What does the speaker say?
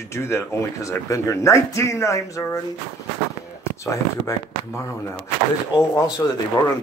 Do that only because I've been here 19 times already. So I have to go back tomorrow now. There's, oh, also that they wrote on.